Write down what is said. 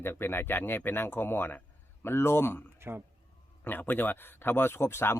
อยากเป็นอาจารย์ใหญ่ไปนั่งข้อมอน่ะ มันล่ม ครับ นะเพื่อจะว่าถ้าว่าครบสาม